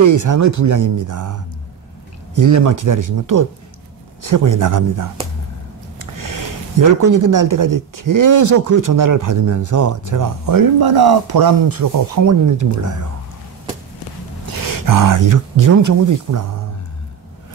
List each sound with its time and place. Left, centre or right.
0.0 s speech: right
5.9 s a sound: right
7.0 s speech: right
14.4 s speech: right